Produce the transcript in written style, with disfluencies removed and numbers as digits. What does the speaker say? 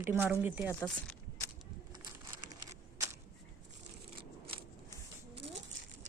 मारून घेते आताच.